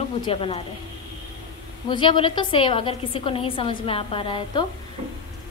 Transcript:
भुजिया बना रहे हैं। भुजिया बोले तो सेव, अगर किसी को नहीं समझ में आ पा रहा है तो।